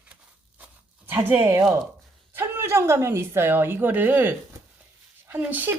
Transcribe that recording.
자재예요. 철물점 가면 있어요. 이거를 한